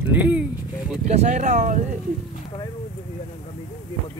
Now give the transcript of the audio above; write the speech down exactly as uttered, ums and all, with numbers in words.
Hindi. Ika sa ira.